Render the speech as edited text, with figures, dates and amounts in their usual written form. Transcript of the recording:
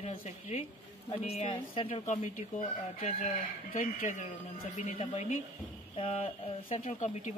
General secretary अनि यहाँ central कमिटीको treasurer, joint treasurer हुनुहुन्छ विनिता बहिनी। Central committee.